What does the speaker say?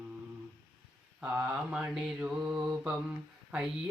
ആ മണിരൂപം.